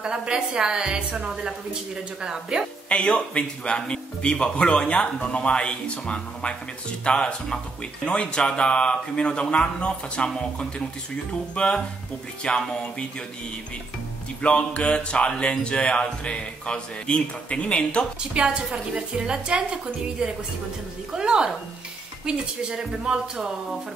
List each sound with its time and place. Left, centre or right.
0.0 s a woman's voice: centre
2.9 s speech: left
14.4 s speech: left
18.3 s a woman's voice: right